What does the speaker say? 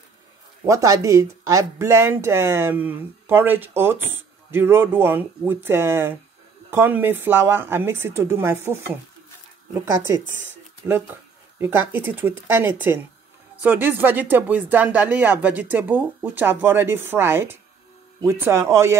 What I did, I blend porridge oats, the rolled one, with cornmeal flour. I mix it to do my fufu. Look at it. Look, you can eat it with anything. So this vegetable is dandelion vegetable, which I've already fried with oil.